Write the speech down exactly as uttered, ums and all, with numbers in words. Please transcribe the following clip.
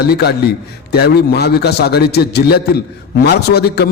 Rally काढली. त्यावेळी महाविकास आघाडीचे जिल्ह्यातील मार्क्सवादी.